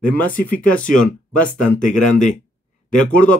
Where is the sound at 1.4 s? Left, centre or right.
Left.